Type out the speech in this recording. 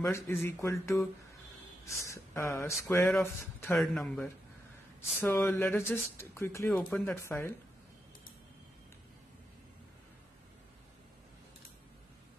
Is equal to square of third number. So let us just quickly open that file.